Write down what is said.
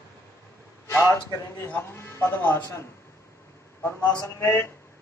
आज करेंगे हम पद्मासन। पद्मासन में।